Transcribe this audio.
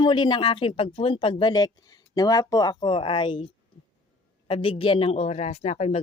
Muli ng aking pagbalik, nawa po ako ay mabigyan ng oras na ako'y mag